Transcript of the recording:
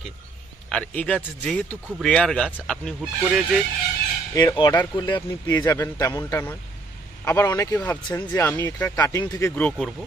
আর এই গাছ যেহেতু খুব রেয়ার গাছ, আপনি হুট করে যে এর অর্ডার করলে আপনি পেয়ে যাবেন তেমনটা নয়। আবার অনেকে ভাবছেন যে আমি একটা কাটিং থেকে গ্রো করব।